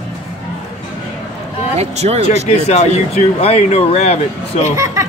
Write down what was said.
That chili Check this out, YouTube. I ain't no rabbit, so.